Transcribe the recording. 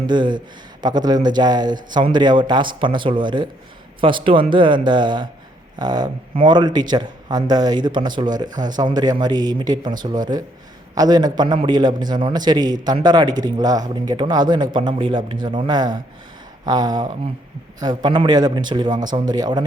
வந்து பக்கத்தில் இருந்த சௌந்தர்யாவை டாஸ்க் பண்ண சொல்லுவார். ஃபஸ்ட்டு வந்து அந்த மோரல் டீச்சர் அந்த இது பண்ண சொல்லுவார். சௌந்தர்யா மாதிரி இமிட்டேட் பண்ண சொல்லுவார். அது எனக்கு பண்ண முடியலை அப்படின்னு சொன்னோடனே, சரி தண்டரா அடிக்கிறீங்களா அப்படின்னு கேட்டோன்னே, அதுவும் எனக்கு பண்ண முடியல அப்படின்னு சொன்னோடனே, பண்ண முடியாது அப்படின்னு சொல்லிடுவாங்க சௌந்தர்யா. உடனே.